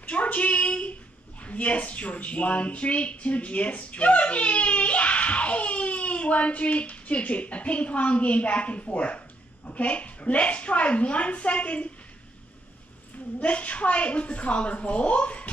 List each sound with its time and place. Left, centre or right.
0.1 s child singing: left
1.4 s speech: left
13.4 s speech: left